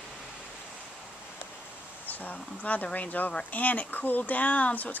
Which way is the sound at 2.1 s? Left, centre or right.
Left.